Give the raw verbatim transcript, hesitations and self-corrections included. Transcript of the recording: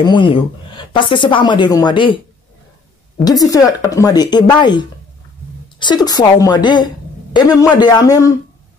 Moun yo. Paske se pa mande nou mande. Gen diferans ant mande e bay. Si toutfwa ou mande, e menm mande a menm.